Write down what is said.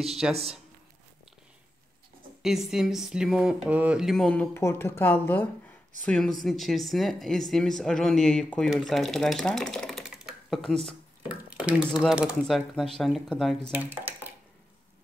Geçeceğiz. Ezdiğimiz limonlu, portakallı suyumuzun içerisine ezdiğimiz aroniayı koyuyoruz arkadaşlar. Bakınız kırmızılığa bakınız arkadaşlar, ne kadar güzel.